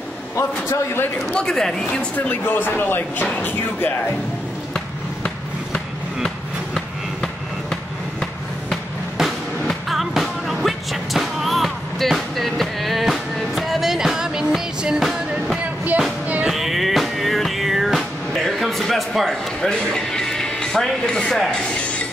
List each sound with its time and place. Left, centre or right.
1.3 s speech: centre
2.1 s speech: left
4.7 s basketball bounce: centre
6.2 s a sound: centre
9.2 s music: centre
15.6 s music: right
16.4 s music: centre
19.7 s speech: centre